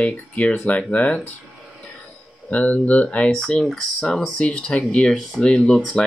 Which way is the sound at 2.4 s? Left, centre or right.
Left.